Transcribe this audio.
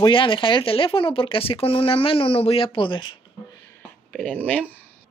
Voy a dejar el teléfono porque así con una mano no voy a poder. Espérenme.